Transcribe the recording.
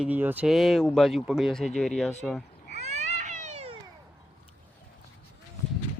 ગયો છે, ઉ બાજુ પગયો છે, જોઈ રહ્યા છો.